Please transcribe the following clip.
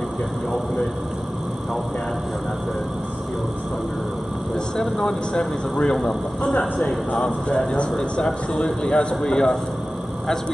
You get the ultimate Hellcat, you know, not to steal his thunder. The 797 is a real number. I'm not saying it's a bad number. It's absolutely, as we